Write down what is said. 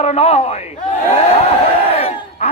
নয়।